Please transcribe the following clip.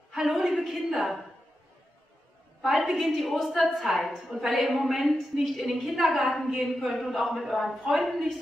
Hallo liebe Kinder! Bald beginnt die Osterzeit und weil ihr im Moment nicht in den Kindergarten gehen könnt und auch mit euren Freunden nicht